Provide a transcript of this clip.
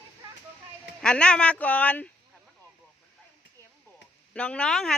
หันหน้ามาก่อน น้องๆหัน